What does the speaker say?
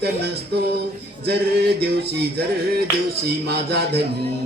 नसतो. जर देवसी जर देवसी माझा धनी.